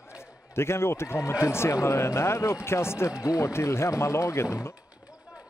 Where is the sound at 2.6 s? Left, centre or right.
Left.